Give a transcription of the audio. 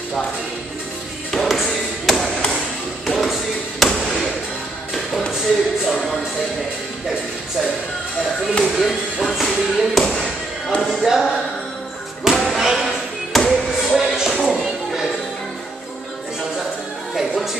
Right. 1, 2, 1, 1, 2, medium. 1, 2, sorry, my mistake here. Okay, so from the medium, 1, 2, medium, under, right hand, hip, switch, boom. Good. This hands up. Okay, 1, 2.